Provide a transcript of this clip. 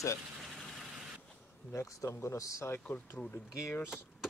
Set. Next, I'm gonna cycle through the gears.